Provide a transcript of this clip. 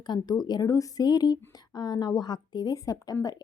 ಕಂತು ಎರಡೂ ಸೇರಿ ನಾವು ಹಾಕ್ತೀವಿ ಸೆಪ್ಟೆಂಬರ್.